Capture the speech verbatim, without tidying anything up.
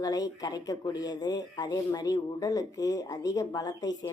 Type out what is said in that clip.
கரைக்கக்கூடியது. அதே மாதிரி உடலுக்கு அதிக பலத்தை.